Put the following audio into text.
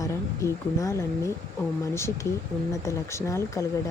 ఈ గుణాలన్నీ ఓ మనిషికి ఉన్నత లక్షణాలు కలగడానికి.